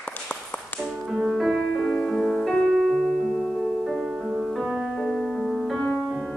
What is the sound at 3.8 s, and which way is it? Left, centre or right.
Music, centre.